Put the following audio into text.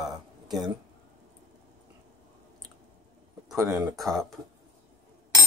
Again, put in the cup.